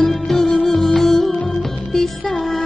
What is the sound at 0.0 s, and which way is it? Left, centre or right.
Music, centre.